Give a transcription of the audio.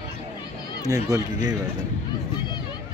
ए गोल किकै भएछ।